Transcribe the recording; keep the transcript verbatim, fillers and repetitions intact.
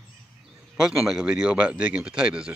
I was gonna make a video about digging potatoes.